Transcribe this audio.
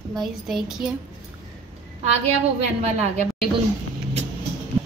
Guys देखिए आ गया वो वैन वाला आ गया।